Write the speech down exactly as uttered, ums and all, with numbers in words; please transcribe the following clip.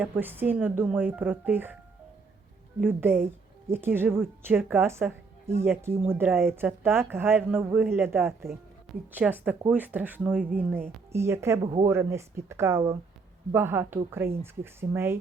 Я постійно думаю про тих людей, які живуть в Черкасах і які вмудряються так гарно виглядати під час такої страшної війни. І яке б горе не спіткало багато українських сімей.